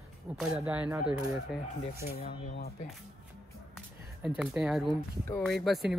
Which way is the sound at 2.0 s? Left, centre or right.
Left.